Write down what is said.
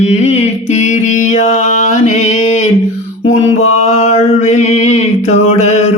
திரியானேன் உன் வாழ்வில் தொடரும்.